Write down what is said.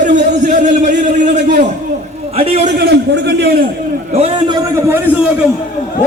ഒരു പോലീസുകാരനും വഴിയിലിറങ്ങി നടക്കുവോ? അടി കൊടുക്കണം, കൊടുക്കേണ്ടിയവന്. ലോ ആൻഡ് ഓർഡറൊക്കെ പോലീസ് നോക്കും.